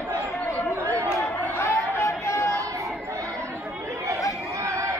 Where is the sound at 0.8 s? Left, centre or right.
Right.